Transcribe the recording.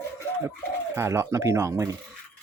พาเลาะนะพี่น้องมื้อนี้